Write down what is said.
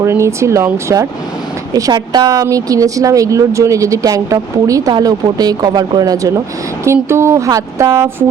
পরে নিয়েছি long shirt. এই শার্টটা আমি কিনেছিলাম এগুলোর জন্য, যদি ট্যাঙ্ক টপ পরি তাহলে ওপরটাই কভার করে নেওয়ার জন্য, কিন্তু হাতটা ফুল।